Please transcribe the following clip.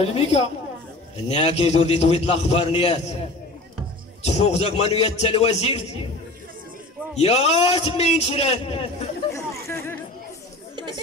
Lmika. Nniɣ-ak ur d-tewwit laxbar n yat. Tfuɣ dak manu yat talwazirt. Yat min cran.